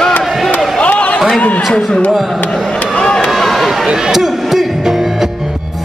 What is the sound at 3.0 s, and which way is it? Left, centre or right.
Run, centre.